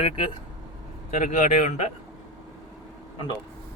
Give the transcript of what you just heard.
ചരക്ക് കടയുണ്ട്. കണ്ടോ?